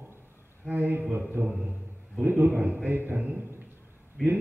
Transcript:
Hai vợ chồng với đôi bàn tay trắng biến.